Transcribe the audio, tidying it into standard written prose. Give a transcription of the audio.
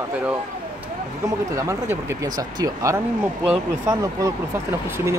Pero aquí como que te da mal rollo porque piensas, tío, ahora mismo puedo cruzar, no puedo cruzar, tenemos que subir.